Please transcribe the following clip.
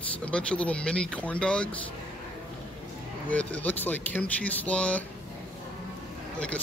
A bunch of little mini corn dogs with, it looks like kimchi slaw, like a